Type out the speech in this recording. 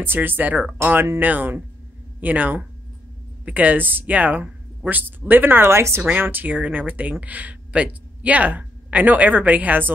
Answers that are unknown, you know, because, yeah, we're living our lives around here and everything. But, yeah, I know everybody has.